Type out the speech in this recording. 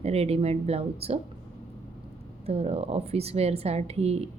Readymade ब्लाऊजचं. तर office वेअरसाठी.